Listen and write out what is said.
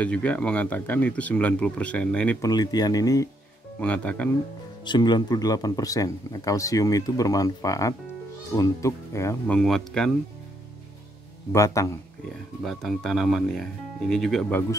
Juga mengatakan itu 90%. Nah, ini penelitian ini mengatakan 98%. Nah, kalsium itu bermanfaat untuk ya menguatkan batang ya, batang tanaman ya. Ini juga bagus.